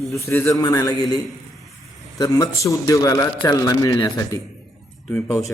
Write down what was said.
दुसरे जर म्हणायला गेले तर मत्स्य उद्योगाला चालना मिळण्यासाठी तुम्ही पाहू शकता.